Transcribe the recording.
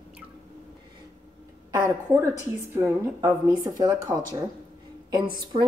Add a quarter teaspoon of mesophilic culture and